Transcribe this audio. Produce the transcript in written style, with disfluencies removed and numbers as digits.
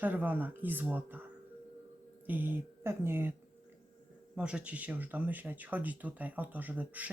Czerwona i złota. I pewnie możecie się już domyśleć, chodzi tutaj o to, żeby